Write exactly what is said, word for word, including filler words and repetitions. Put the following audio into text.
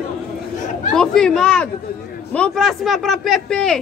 Confirmado. Mão pra cima pra P P.